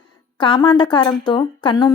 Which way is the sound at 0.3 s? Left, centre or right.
Centre.